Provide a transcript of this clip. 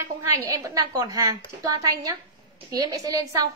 202 thì em vẫn đang còn hàng chị Toa Thanh nhá. Thì em sẽ lên sau.